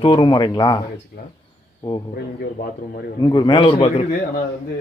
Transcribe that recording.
Store room வரீங்களா? வச்சுக்கலாம். ஓஹோ. அப்புறம் இங்கே ஒரு பாத்ரூம் மாதிரி. இங்கே ஒரு மேலே ஒரு பாத்ரூம் இருக்குது. ஆனால் வந்து.